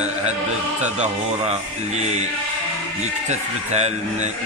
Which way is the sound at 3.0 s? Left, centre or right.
Centre.